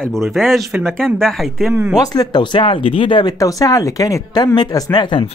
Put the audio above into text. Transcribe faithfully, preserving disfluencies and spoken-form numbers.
البوريفاج. في المكان ده هيتم وصل التوسعة الجديدة بالتوسعة اللي كانت تمت أثناء تنفيذ.